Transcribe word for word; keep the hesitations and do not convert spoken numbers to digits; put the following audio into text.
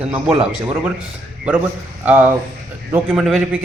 બોલાવશે, બરોબર બરોબર document verification.